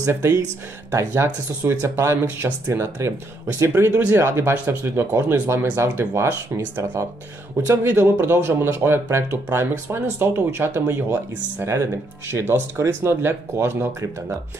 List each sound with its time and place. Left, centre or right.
0.1 s speech: right